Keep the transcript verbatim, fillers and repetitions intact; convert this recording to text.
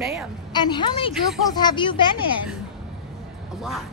Ma'am. And how many Gooples have you been in? A lot.